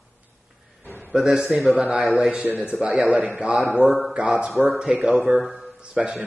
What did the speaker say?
But this theme of annihilation, it's about, letting God work, God's work take over, especially in